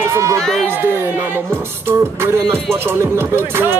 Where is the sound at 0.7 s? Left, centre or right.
Right.